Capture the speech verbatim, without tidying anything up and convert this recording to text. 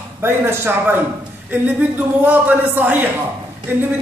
بين الشعبين، اللي بده مواطنة صحيحة، اللي بده.